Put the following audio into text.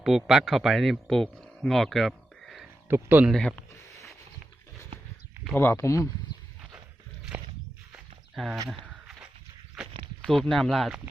ปลูกปักเข้าไปนี่ปลูกงอกเกือบ ทุกต้นเลยครับ เพราะว่าผม สูบน้ำราด